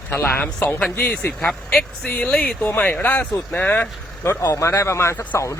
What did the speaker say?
ฉลาม 2020 ครับ X Series ตัวใหม่ล่าสุดนะ รถออกมาได้ประมาณสัก 2